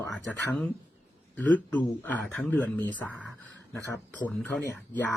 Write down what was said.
อาจจะทั้ง ฤดูทั้งเดือนเมษานะครับ ผลเขาเนี่ยยาว